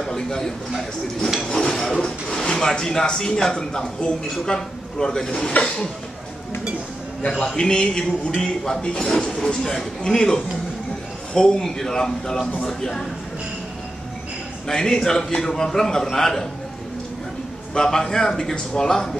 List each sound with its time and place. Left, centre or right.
0.0 s a sound: centre
1.4 s speech: centre
7.4 s a man's voice: centre
14.7 s a man's voice: centre
17.7 s a man's voice: centre